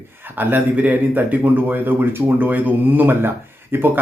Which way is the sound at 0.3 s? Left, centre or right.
Right.